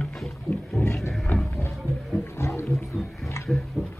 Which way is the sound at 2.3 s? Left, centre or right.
Left.